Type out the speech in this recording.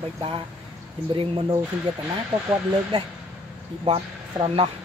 បិតាចម្រៀងមនោសញ្ចេតនាក៏គាត់លើកដែរពីបទស្រណោះ។